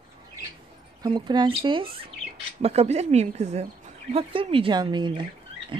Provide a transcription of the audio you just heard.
Pamuk Prenses. Bakabilir miyim kızım? Baktırmayacaksın mı yine?